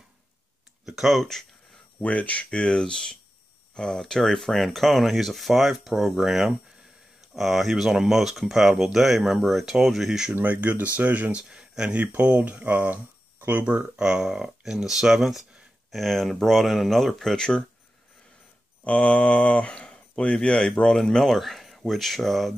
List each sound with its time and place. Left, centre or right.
0.8 s speech: centre
2.0 s speech: left
2.6 s speech: centre
10.3 s speech: right
11.3 s speech: centre
11.9 s speech: right; by 17.6 s centre
18.9 s speech: left; by 22.5 s centre